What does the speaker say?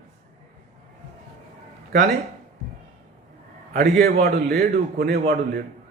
కానీ అడిగేవాడు లేడు, కొనేవాడు లేడు.